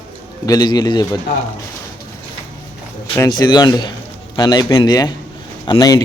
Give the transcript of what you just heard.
గలీజ్ గలీజ్ అయిపోద్ది. ఫ్రెండ్స్, ఇదిగోండి పని అయిపోయింది. అన్న ఇంటికి.